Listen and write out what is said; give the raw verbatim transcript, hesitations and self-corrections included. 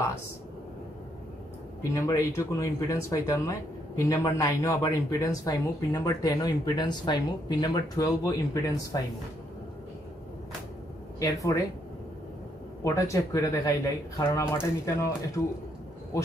Plus. Pin number এইটও কোনো impedance পাইতাম না। পিন নাম্বার নাইনও আবার impedance পাইমু, pin number টেনও impedance পাইমু, pin number টুয়েলভও impedance পাইমু। এরপরে ওটা চেক করে দেখাইলাই, কারণ আমারটা নিকানো একটু।